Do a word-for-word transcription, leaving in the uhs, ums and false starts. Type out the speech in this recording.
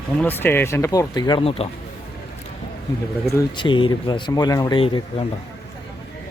നമ്മൾ സ്റ്റേഷന്റെ പുറത്തേക്ക് കടന്നു കേട്ടോ. ഇവിടെ ഒരു ചേരി പ്രദേശം പോലെയാണ് ഇവിടെ ഏരിയ ഒക്കെ കണ്ടോ.